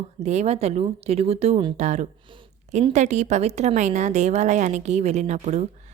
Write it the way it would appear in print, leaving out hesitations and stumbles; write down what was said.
దేవతలు తిరుగుతూ ఉంటారు. ఇంతటి పవిత్రమైన దేవాలయానికి వెళ్ళినప్పుడు.